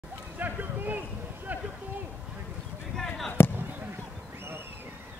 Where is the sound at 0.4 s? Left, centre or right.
Right.